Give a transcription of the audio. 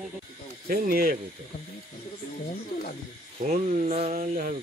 সে নিয়ে যাবে তো। ফোন তো লাগবে। ফোন না হলে হবে।